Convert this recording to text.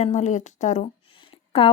జన్మలు ఎత్తుతారు.